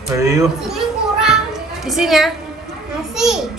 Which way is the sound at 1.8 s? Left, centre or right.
Centre.